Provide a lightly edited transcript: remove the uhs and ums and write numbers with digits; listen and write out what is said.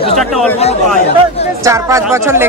4-5 বছর।